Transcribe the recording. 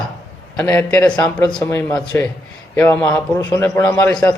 અને અત્યારે સાંપ્રત સમયમાં છે એવા મહાપુરુષોને પણ અમારી સાથે.